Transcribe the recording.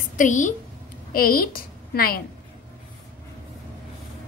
3 8 9.